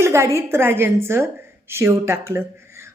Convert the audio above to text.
गाडीत राजांचं शेव टाकलं.